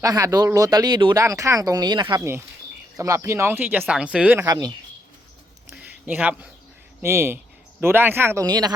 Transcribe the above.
รหัสโรตารี่ดูด้านข้างตรงนี้นะครับนี่ สำหรับพี่น้องที่จะสั่งซื้อนะครับนี่ นี่ครับ นี่ดูด้านข้างตรงนี้นะครับ